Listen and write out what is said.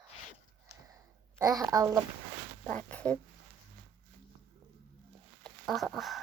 Aldım. Bakın. Ah, ah.